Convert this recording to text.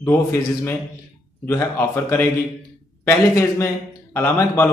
दो फेजेस में जो है ऑफर करेगी। पहले फेज में अल्लामा इकबाल।